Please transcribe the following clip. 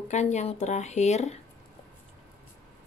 Yang terakhir.